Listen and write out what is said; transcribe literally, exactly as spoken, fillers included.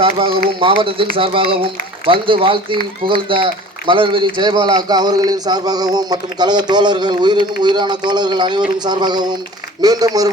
சார்பாகவும் மாவட்டத்தின் சார்பாகவும் வந்து வாழ்த்தி புகழ்ந்த மலர்விழி ஜெயபாலா அக்கா அவர்களின் சார்பாகவும் மற்றும் கழக தோழர்கள், உயிரினும் உயிரான தோழர்கள் அனைவரும் சார்பாகவும் மீண்டும் ஒரு.